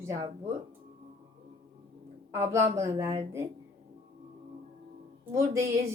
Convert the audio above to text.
Güzel bu. Ablam bana verdi. Burada yazıyor.